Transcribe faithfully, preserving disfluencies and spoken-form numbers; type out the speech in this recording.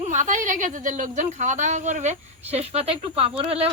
মাথায় রেখেছে যে লোকজন খাওয়া দাওয়া করবে, শেষ পাতে একটু পাঁপড় হলে।